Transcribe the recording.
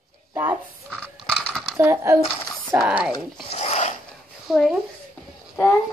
That's the outside place. Then